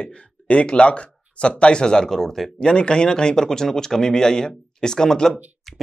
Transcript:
1,27,000 करोड़ थे, यानी कहीं ना कहीं पर कुछ ना कुछ कमी भी आई है। इसका मतलब।